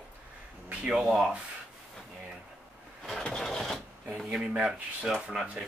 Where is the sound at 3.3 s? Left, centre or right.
Centre.